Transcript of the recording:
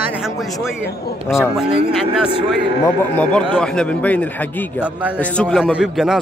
يعني حنقول شوية عشان إحنا على الناس شوية. ما برضه إحنا بنبين الحقيقة. السوق لما بيبقى نازل.